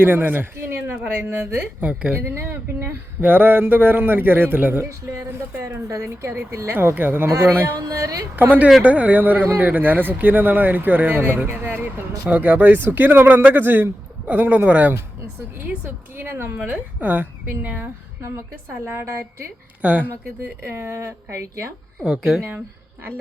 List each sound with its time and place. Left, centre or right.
0.0 s speech: right
2.1 s speech: right
5.6 s speech: right
6.7 s speech: right
7.3 s speech: right
7.8 s a sound: right
8.4 s speech: right
18.9 s speech: right
19.8 s speech: centre
20.6 s speech: right
22.0 s a woman's voice: centre